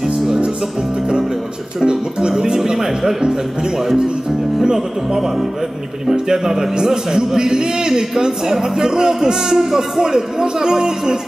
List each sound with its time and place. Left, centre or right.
1.8 s speech: centre